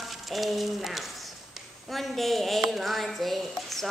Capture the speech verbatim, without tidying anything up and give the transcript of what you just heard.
A mouse. One day a lion saw.